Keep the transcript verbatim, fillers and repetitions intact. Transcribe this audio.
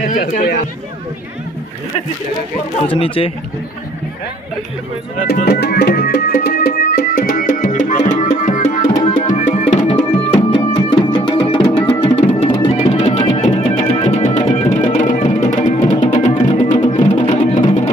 कुछ नीचे।